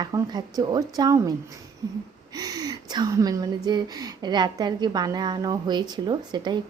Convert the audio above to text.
এখন খাচ্ছে ও chowmein. Chowmein মানে যে রাতে আর কি বানানো হয়েছিল সেটাই।